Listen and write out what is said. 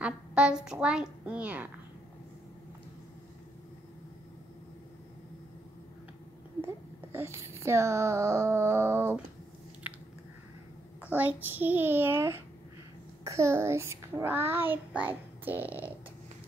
Buzz Lightyear. So click here, subscribe button.